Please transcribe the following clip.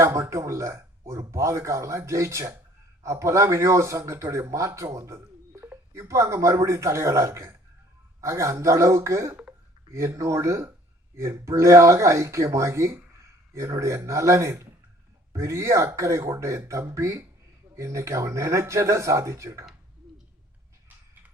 மட்டும் இல்லை, ஒரு பாதுகாவலாம் ஜெயிச்சேன். அப்போ தான் விநியோக சங்கத்துடைய மாற்றம் வந்தது. இப்போ அங்கே மறுபடியும் தலைவராக இருக்கேன். ஆக அந்த அளவுக்கு என்னோடு என் பிள்ளையாக ஐக்கியமாகி என்னுடைய நலனில் பெரிய அக்கறை கொண்ட என் தம்பி இன்னைக்கு அவன் நினைச்சதை சாதிச்சிருக்கான்.